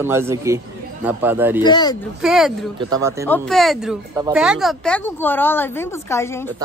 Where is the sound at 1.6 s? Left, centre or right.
Centre.